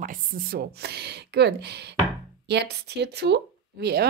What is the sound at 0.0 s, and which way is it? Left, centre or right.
Speech, right.